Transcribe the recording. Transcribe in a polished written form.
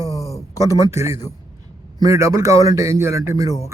కొంతమంది తెలియదు. మీరు డబ్బులు కావాలంటే ఏం చేయాలంటే మీరు